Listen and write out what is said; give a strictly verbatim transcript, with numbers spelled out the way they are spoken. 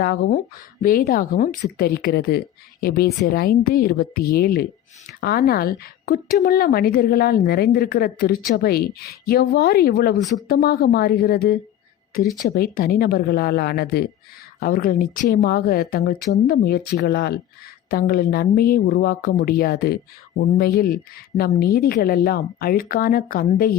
ஆகவும் வேதாகமம் சித்தரிக்கிறது. எபேசியர் ஐந்து இருபத்தி ஏழு. ஆனால் குற்றமுள்ள மனிதர்களால் நிறைந்திருக்கிற திருச்சபை எவ்வாறு இவ்வளவு சுத்தமாக மாறுகிறது? திருச்சபை தனிநபர்களால் ஆனது. அவர்கள் நிச்சயமாக தங்கள் சொந்த முயற்சிகளால் தங்களில் நன்மையை உருவாக்க முடியாது. உண்மையில் நம் நீதிகளெல்லாம் அழுக்கான கந்தை.